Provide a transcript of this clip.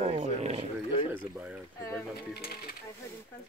יש לה איזה בעיה, לא הבנתי.